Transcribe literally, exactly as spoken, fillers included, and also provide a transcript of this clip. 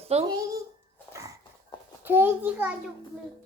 돼지, 돼지 가족.